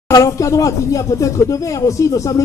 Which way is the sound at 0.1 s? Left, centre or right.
Left.